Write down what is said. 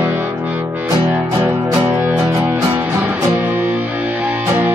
(no speech)